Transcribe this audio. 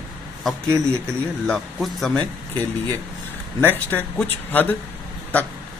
और के लिए ल, कुछ समय के लिए। नेक्स्ट है कुछ हद तक।